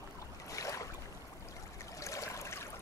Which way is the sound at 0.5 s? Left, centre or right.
Left.